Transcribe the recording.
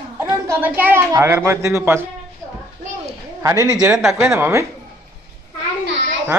రెండు కొబ్బరికాయలు. అగరబత్తీలు, పసుపు. అని నీ జ్వరం తక్కువైందా మమ్మీ?